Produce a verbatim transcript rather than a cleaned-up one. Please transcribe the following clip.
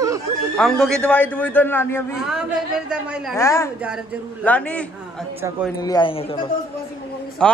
अंगों की दवाई दवाई तो लानी अभी? हाँ, मेरी दवाई लानी। जरूर लानी। अच्छा कोई नहीं, ले आएंगे चलो। हाँ।